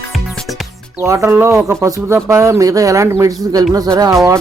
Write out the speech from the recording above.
వాటర్లో ఒక పసుపు తప్ప మిగతా ఎలాంటి మెడిసిన్ కలిపినా సరే ఆ వాటర్.